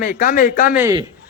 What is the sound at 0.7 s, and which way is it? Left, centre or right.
Speech, centre.